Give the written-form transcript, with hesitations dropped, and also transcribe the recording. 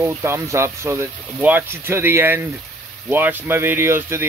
Thumbs up so that watch it to the end. Watch my videos to the